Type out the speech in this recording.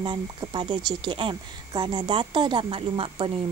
Kepada JKM kerana data dan maklumat penerima.